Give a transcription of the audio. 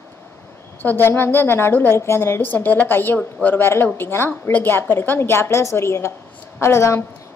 So then வந்து அந்த நடுவில் இருக்கிற அந்த நடு சென்டரில் கையை ஒரு விரலை விட்டிங்கன்னா உள்ள கேப் கிடைக்கும். அந்த கேப்பில் சொருகிடுங்க, அவ்வளோதான்.